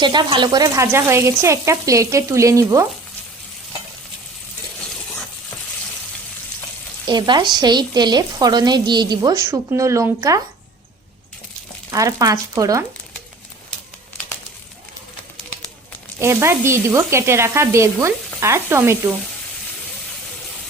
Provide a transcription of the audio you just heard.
সেটা ভালো করে ভাজা হয়ে গেছে, একটা প্লেটে তুলে নিব। এবার সেই তেলে ফোড়নে দিয়ে দিব শুকনো লঙ্কা আর 5 ফোড়ন। এবার দিয়ে দিব কেটে রাখা বেগুন আর টমেটো।